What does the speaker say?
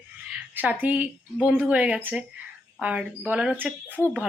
সাথী বন্ধু হয়ে গেছে। আর বলার হচ্ছে খুব ভালো।